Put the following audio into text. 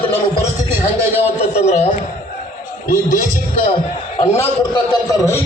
ನಮ್ಮ ಪರಿಸ್ಥಿತಿ ಹೆಂಗಾಗ್ಯಾವ ಅಂತಂದ್ರ, ಈ ದೇಶಕ್ಕೆ ಅನ್ನ ಕೊಡ್ತಕ್ಕಂಥ ರೈತ.